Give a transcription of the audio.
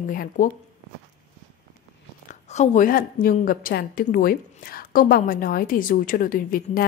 Người Hàn Quốc. Không hối hận nhưng ngập tràn tiếc nuối. Công bằng mà nói thì dù cho đội tuyển Việt Nam.